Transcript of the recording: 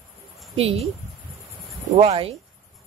P Y.